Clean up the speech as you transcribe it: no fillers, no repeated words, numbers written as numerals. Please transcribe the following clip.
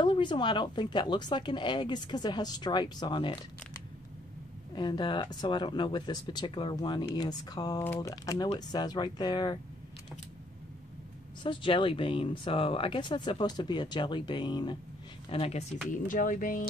The only reason why I don't think that looks like an egg is because it has stripes on it. And so I don't know what this particular one is called. I know it says right there. It says jelly bean. So I guess that's supposed to be a jelly bean. And I guess he's eating jelly bean.